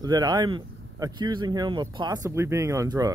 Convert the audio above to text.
That I'm accusing him of possibly being on drugs.